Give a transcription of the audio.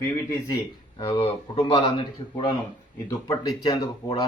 పీవీటీసీ కుటుంబాలన్నిటికీ కూడాను ఈ దుప్పట్లు ఇచ్చేందుకు కూడా.